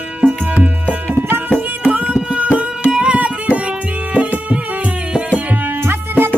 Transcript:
गम की धूप में दिल की हसरत।